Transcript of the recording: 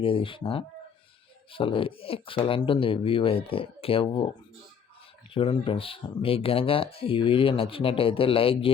Video తీసిన. అసలు excellent ఉంది వ్యూ అయితే కెవ్వు. చూడండి ఫ్రెండ్స్, మీకు కనుక ఈ వీడియో నచ్చినట్టయితే లైక్.